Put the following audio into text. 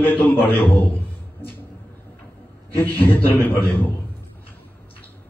में तुम बड़े हो, किस क्षेत्र में बड़े हो?